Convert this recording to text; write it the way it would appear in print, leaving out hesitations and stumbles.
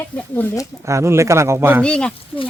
เนี่ยรุ่นเล็ก รุ่นเล็กกำลังออกมา รุ่นนี้ไงนี่ไง